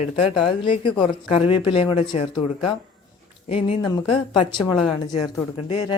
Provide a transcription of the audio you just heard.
എടുത്ത് കേട്ടോ. അതിലേക്ക് കുറച്ച് കറിവേപ്പിലയും കൂടെ ചേർത്ത് കൊടുക്കാം. ഇനി നമുക്ക് പച്ചമുളകാണ് ചേർത്ത് കൊടുക്കേണ്ടത്.